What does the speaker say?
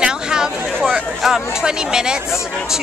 Now have for 20 minutes to